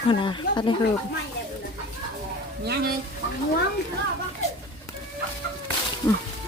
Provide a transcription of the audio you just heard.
ຫັ້นນະ ทันได้เหิม ยังไง